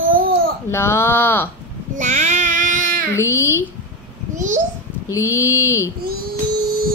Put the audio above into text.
லா. லா. லீ. லி. லீ. லீ.